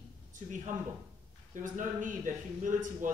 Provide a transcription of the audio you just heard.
to be humble. There was no need that humility was.